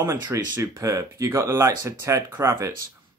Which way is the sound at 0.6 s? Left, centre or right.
Right.